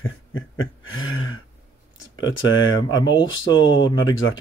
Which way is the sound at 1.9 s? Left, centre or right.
Left.